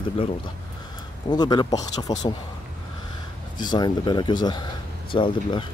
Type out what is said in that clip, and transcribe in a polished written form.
Düzəldiblər orada. Bunu da belə bağça fason dizayndır, belə gözəl düzəldiblər.